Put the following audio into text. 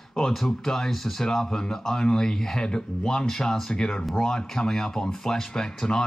Well, it took days to set up and only had one chance to get it right. Coming up on Flashback tonight.